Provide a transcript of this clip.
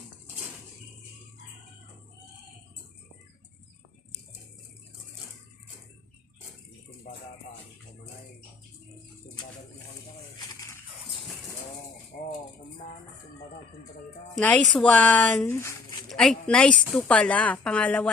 Nice one. Ay, nice two pala. Pangalawa.